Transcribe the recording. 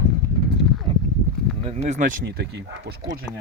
Ну, незначні такі пошкодження.